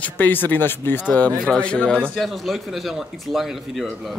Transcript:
Pees erin alsjeblieft, mevrouwtje. Ik denk dat mensen juist wel eens leuk vinden als je al een iets langere video uploadt.